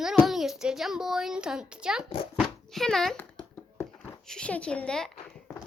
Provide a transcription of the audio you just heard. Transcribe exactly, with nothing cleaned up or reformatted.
Onu göstereceğim. Bu oyunu tanıtacağım. Hemen şu şekilde.